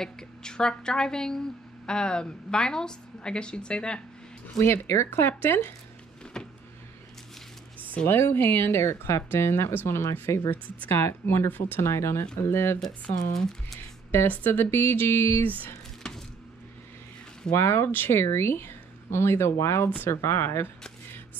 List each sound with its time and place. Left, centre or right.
0.0 s a woman's voice: centre
4.6 s speech: left
6.4 s power windows: centre
8.1 s speech: left
11.8 s speech: left
13.4 s speech: centre
13.7 s speech: left
17.5 s speech: left